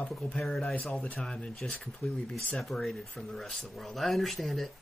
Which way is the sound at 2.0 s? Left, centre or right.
Left.